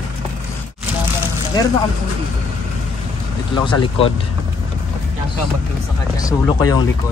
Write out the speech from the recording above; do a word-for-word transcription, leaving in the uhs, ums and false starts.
Meron na kami dito. Dito lang ako sa likod. Yan ka, magdusa ka dyan. Sulo ko yung likod.